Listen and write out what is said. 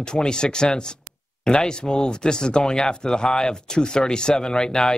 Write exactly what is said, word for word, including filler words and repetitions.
twenty-six cents. Nice move. This is going after the high of two thirty-seven right now.